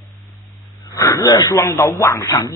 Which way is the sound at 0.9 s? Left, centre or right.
Left.